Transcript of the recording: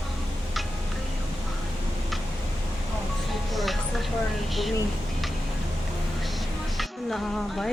Oh, super, super dumi. Na, bye.